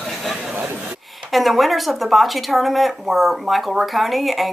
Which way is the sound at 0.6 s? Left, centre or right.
Right.